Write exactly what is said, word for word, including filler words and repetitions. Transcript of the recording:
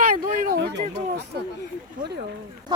너 이거 어디서 왔어? 버려.